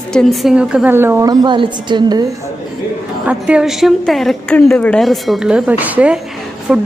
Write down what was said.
Distancing ഒക്കെ നല്ലോണം പാലിച്ചിട്ടുണ്ട്. അത്യാവശ്യം തിരക്കുണ്ട് ഇവിടെ റിസോർട്ടിൽ. പക്ഷേ ഫുഡ്.